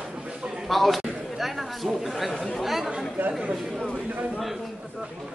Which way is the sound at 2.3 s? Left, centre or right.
Centre.